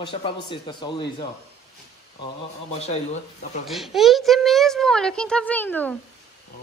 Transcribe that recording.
Mostrar pra vocês, pessoal, o laser, ó. Ó, ó, mostra aí, Lua. Dá pra ver? Eita, é mesmo, olha quem tá vendo.